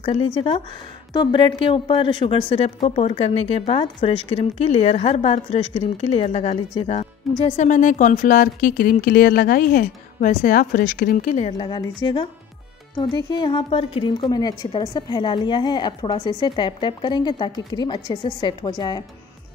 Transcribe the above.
कर लीजिएगा। तो ब्रेड के ऊपर शुगर सिरप को पोर करने के बाद फ्रेश क्रीम की लेयर, हर बार फ्रेश क्रीम की लेयर लगा लीजिएगा। जैसे मैंने कॉर्नफ्लावर की क्रीम की लेयर लगाई है, वैसे आप फ्रेश क्रीम की लेयर लगा लीजिएगा। तो देखिए यहाँ पर क्रीम को मैंने अच्छी तरह से फैला लिया है। अब थोड़ा सा इसे टैप टैप करेंगे ताकि क्रीम अच्छे से सेट हो जाए।